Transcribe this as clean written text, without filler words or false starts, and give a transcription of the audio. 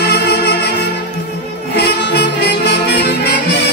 (no speech)